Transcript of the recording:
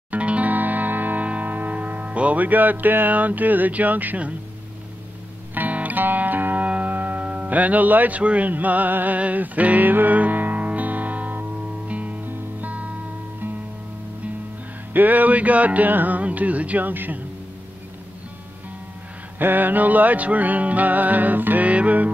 Well, we got down to the junction, and the lights were in my favor. Yeah, we got down to the junction, and the lights were in my favor.